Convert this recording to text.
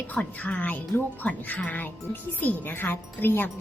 ผ่อนคลาย ลูกผ่อนคลายที่ 4 นะคะ เตรียม